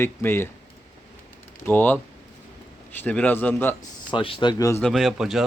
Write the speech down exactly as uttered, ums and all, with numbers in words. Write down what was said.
Ekmeği doğal. İşte birazdan da saçta gözleme yapacağız.